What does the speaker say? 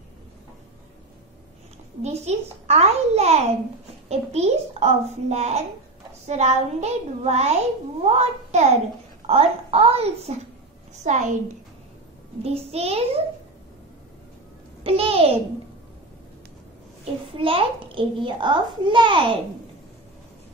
This is island, a piece of land surrounded by water on all sides. This is plain, a flat area of land.